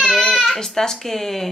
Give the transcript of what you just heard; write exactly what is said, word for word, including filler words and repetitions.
Estas que...